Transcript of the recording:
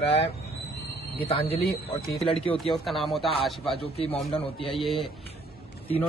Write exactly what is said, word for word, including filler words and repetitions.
है गीतांजलि और तीसरी लड़की होती है उसका नाम होता है आशिफा, जो कि मोमडन होती है। ये तीनों।